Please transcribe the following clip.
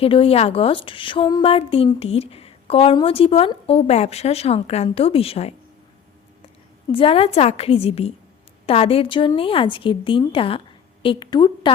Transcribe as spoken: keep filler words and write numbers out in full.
আঠেরোই আগস্ট সোমবার দিনটির কর্মজীবন ও ব্যবসা সংক্রান্ত বিষয়। যারা চাকরিজীবী, তাদের জন্যেই আজকের দিনটা একটু।